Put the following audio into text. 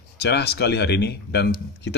Cerah sekali hari ini dan kita